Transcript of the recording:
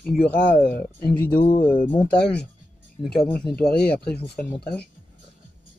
Il y aura une vidéo montage. Donc avant je nettoierai et après je vous ferai le montage.